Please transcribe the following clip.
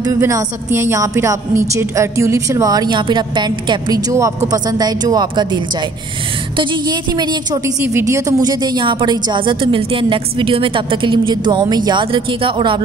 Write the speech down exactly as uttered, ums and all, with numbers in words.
भी बना सकती हैं, या फिर आप नीचे ट्यूलिप शलवार, या फिर आप पैंट कैपरी, जो आपको पसंद आए, जो आपका दिल चाहे। तो जी ये थी मेरी एक छोटी सी वीडियो। तो मुझे दे यहाँ पर इजाज़त, तो मिलते हैं नेक्स्ट वीडियो में। तब तक के लिए मुझे दुआओं में याद रखिएगा और आप।